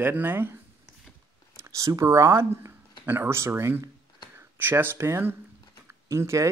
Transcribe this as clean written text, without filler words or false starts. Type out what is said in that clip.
Dedenne, Super Rod, an Ursaring, Chest Pin, Inkay.